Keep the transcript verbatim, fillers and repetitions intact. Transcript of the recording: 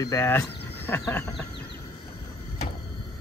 Bad.